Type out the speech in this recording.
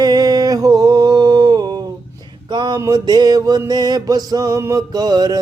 હો, કામદેવને ભસ્મ કર.